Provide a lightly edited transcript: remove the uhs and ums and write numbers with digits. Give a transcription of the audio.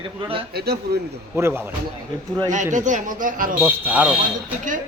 এটা পুরো নিতে হবে। ওরে বাবা, এই পুরো না, এটা তো আমাদের আরো বস্তা আরো। আমাদের থেকে।